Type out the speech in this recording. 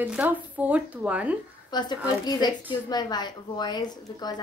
With the fourth one. First of all, please excuse my voice because